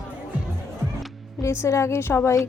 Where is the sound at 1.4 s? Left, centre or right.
Left.